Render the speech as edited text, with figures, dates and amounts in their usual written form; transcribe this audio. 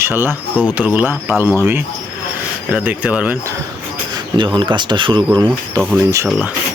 ইনশাল্লাহ কবুতরগুলা পালমো আমি, এটা দেখতে পারবেন যখন কাজটা শুরু করবো তখন ইনশাল্লাহ।